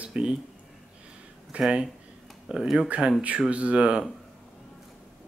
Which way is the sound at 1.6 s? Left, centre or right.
Centre.